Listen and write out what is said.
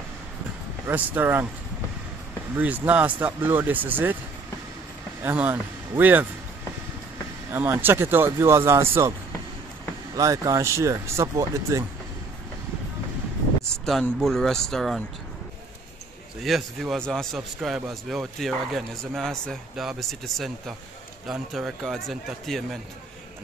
Restaurant. Breeze now stop below this, is it? Yeah man. Wave. Yeah man, check it out, viewers and sub. Like and share. Support the thing. Istanbul Restaurant. So yes, viewers and subscribers, we out here again. You see me I say Derby City Center, Dante Records Entertainment.